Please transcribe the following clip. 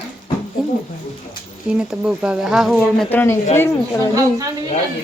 એને તો બહુ ભાવે. હા, હું ને ત્રણેય ફિલ્મ કરવા દઈ.